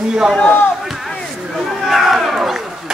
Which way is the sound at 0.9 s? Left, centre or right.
Centre.